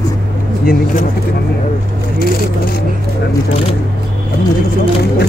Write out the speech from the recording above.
ये नहीं। अभी मुझे।